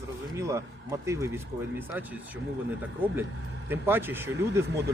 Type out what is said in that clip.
Зрозуміло мотиви військової адміністрації, чому вони так роблять. Тим паче, що люди з модулю.